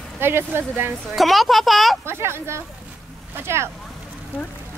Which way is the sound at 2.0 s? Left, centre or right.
Right.